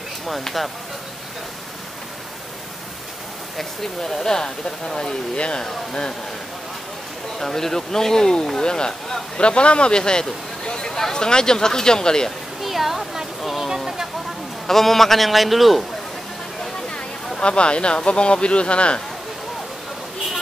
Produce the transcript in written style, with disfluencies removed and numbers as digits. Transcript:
Mantap. Ekstrim nggak ada. Udah, kita ke sana lagi, ya nggak? Nah, sambil duduk nunggu, ya nggak? Berapa lama biasanya itu? Setengah jam, 1 jam kali ya? Iya, lama di sini kan banyak orangnya. Apa mau makan yang lain dulu? Apa? Ini apa mau ngopi dulu sana?